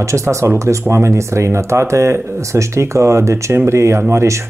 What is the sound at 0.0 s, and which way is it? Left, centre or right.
Speech, right.